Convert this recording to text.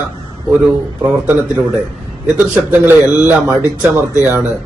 ഒരു പ്രവർത്തനത്തിലൂടെ എതിർ ശബ്ദങ്ങളെ എല്ലാം അടിച്ചമർത്തിയാണ്.